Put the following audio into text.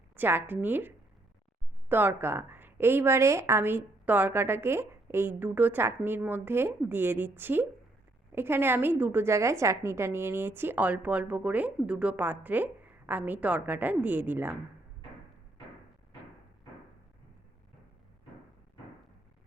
চাটনির তড়কা। এইবারে আমি তড়কাটাকে এই দুটো চাটনির মধ্যে দিয়ে দিচ্ছি। এখানে আমি দুটো জায়গায় চাটনিটা নিয়ে নিয়েছি, অল্প অল্প করে দুটো পাত্রে আমি তড়কাটা দিয়ে দিলাম।